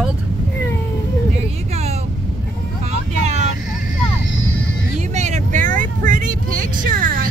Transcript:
There you go. Calm down. You made a very pretty picture. I